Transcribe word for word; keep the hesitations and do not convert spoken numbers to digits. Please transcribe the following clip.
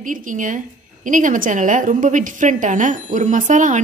எப்படி இருக்கீங்க? இன்றைக்கி நம்ம சேனலில் ரொம்பவே டிஃப்ரெண்ட்டான ஒரு மசாலா.